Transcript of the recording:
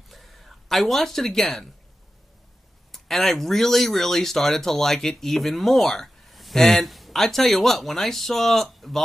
I watched it again, and I really, really started to like it even more. And I tell you what, when I saw